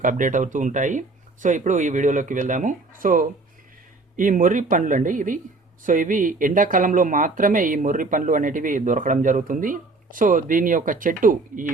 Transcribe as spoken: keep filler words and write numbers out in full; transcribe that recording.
Update అవుతూ ఉంటాయి. So ఇప్పుడు ఈ వీడియోలోకి వెళ్దాము. సో ఈ మొర్రి పండ్లు అండి ఇది. సో ఇవి ఎండాకాలంలో మాత్రమే ఈ మొర్రి పండ్లు అనేటివి దొరకడం జరుగుతుంది. సో దీని యొక్క చెట్టు ఈ